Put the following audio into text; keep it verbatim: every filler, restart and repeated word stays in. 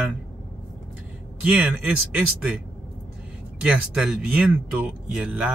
¿Quién es este que hasta el viento y el